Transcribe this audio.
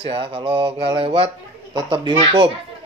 Ya, kalau nggak lewat tetap dihukum.